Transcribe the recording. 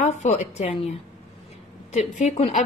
فوق الثانية. فيكن.